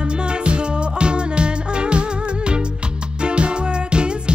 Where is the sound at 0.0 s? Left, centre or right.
Right.